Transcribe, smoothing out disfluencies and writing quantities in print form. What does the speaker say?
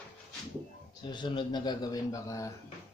Susunod na gagawin baka.